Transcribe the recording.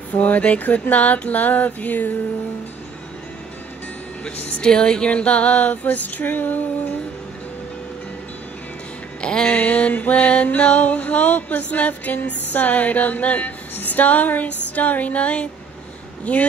For they could not love you, but still your love was true. And when no hope was left in sight on that starry, starry night, you